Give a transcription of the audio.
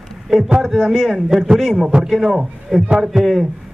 Es parte también del turismo, ¿por qué no? Es parte.